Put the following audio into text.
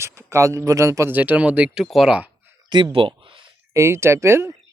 কার্বনের পদার্থ যেটার মধ্যে একটু কড়া, তীব্র, এই টাইপের।